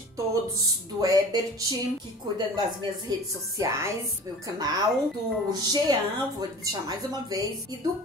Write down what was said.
Todos do Ebert, que cuida das minhas redes sociais, do meu canal, do Jean, vou deixar mais uma vez, e do